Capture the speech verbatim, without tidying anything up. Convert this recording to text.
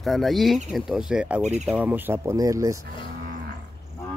Están allí, entonces ahorita vamos a ponerles.